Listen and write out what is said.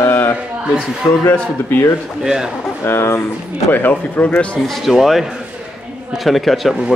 Made some progress with the beard. Yeah. Quite healthy progress since July. You're trying to catch up with what